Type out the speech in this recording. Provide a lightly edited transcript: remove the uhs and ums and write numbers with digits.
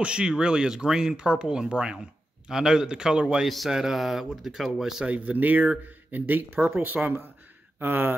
Shoe really is green, purple, and brown. I know that the colorway said, what did the colorway say? Veneer and deep purple. So I'm